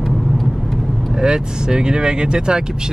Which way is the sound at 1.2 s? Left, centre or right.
Right.